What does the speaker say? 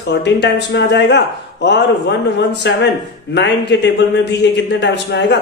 13 times में आ जाएगा। और 117 9 के टेबल में भी ये कितने टाइम्स में आएगा?